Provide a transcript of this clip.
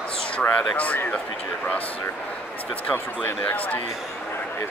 Stratix FPGA processor. This fits comfortably in the XD. It